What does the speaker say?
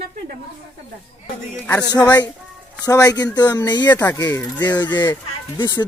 আর সবাই সবাই কিন্তু এমনি ইয়ে থাকে যে ওই যে বিশ্ব।